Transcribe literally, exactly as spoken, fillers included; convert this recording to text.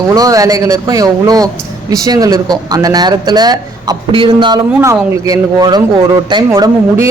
எவ்வளோ வேலைகள் இருக்கும், எவ்வளோ விஷயங்கள் இருக்கும். அந்த நேரத்தில் அப்படி இருந்தாலும் நான் உங்களுக்கு எனக்கு உடம்பு ஒரு ஒரு டைம் உடம்பு முடிய.